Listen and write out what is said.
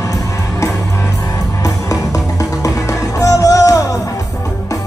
Never.